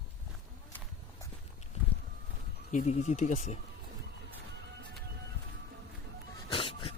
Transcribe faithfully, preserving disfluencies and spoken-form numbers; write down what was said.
এদিকে ঠিক আছে।